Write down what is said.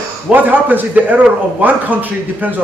What happens if the error of one country depends on